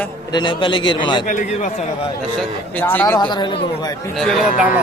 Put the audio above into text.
এটা নেপালি গির মনে হয়। নেপালি গির বাচ্চাটা ভাই। দর্শক, পিচ্ছি কিন্তু। 18,000 হলে দেবো ভাই, পিচ্ছি হলেও দাম।